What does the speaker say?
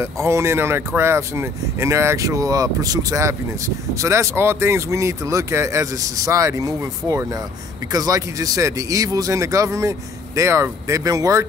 Hone in on their crafts and their actual pursuits of happiness. So that's all things we need to look at as a society moving forward now. Because like you just said, the evils in the government, they've been working.